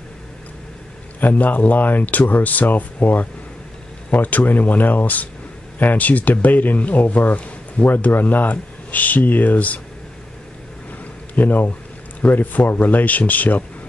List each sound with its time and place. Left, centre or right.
1.2 s speech: left
7.9 s speech: left
11.3 s speech: left